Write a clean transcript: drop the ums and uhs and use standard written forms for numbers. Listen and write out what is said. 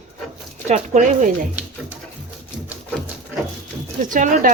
চট করেই হয়ে যায়। তো চলো।